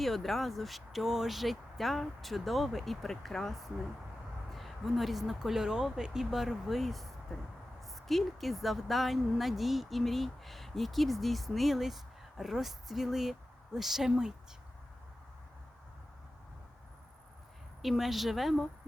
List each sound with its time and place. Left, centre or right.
0.0 s speech: centre
17.8 s speech: centre